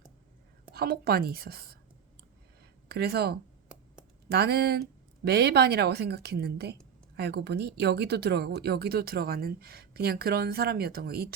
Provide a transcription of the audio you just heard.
화목반이 있었어. 그래서 나는 매일반이라고 생각했는데 알고 보니 여기도 들어가고 여기도 들어가는 그냥 그런 사람이었던 거야. 이